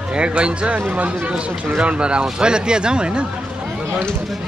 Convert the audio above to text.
यहाँ गइन्छ अनि मन्दिरको यसो फुल राउन्ड भएर आउँछ। पहिला त्यहाँ जाउँ होइन।